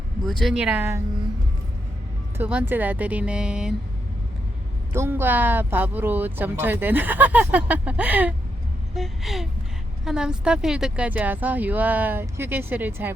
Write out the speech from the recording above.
무준이랑 두 번째 나들이는 똥과 밥으로 점철된 하남 스타필드까지 와서 유아 휴게실을 잘.